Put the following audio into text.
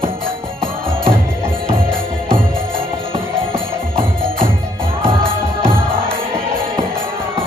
(no speech)